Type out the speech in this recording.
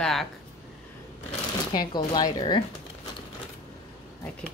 Back. You can't go lighter. I could